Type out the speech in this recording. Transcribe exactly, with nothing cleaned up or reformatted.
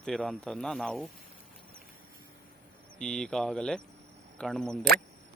ಇರೋಂಥದ್ದನ್ನ ನಾವು ಈಗಾಗಲೇ ಕಣ್ಮುಂದೆ.